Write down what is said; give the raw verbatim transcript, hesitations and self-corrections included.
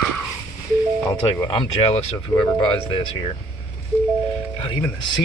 I'll tell you what, I'm jealous of whoever buys this here. God, even the seat.